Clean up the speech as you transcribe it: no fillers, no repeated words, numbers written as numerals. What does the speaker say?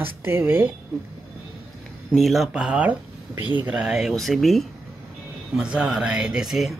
हंसते हुए नीला पहाड़ भीग रहा है, उसे भी मज़ा आ रहा है जैसे।